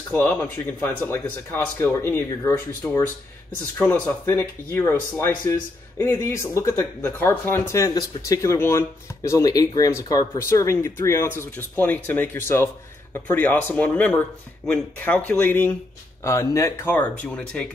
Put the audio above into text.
Club. I'm sure you can find something like this at Costco or any of your grocery stores. This is Kronos Authentic Gyro Slices. Any of these, look at the carb content. This particular one is only 8 grams of carb per serving. You get 3 ounces, which is plenty to make yourself a pretty awesome one. Remember, when calculating net carbs, you want to take